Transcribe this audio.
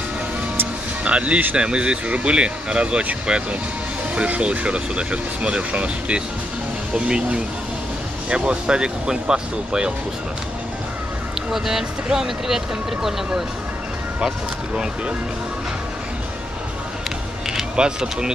Отлично, мы здесь уже были разочек, поэтому пришел еще раз сюда. Сейчас посмотрим, что у нас тут есть по меню. Я бы, кстати, какую-нибудь пасту поел вкусно. Вот, наверное, с тигровыми креветками прикольно будет. Паста с тигровыми креветками? Паста.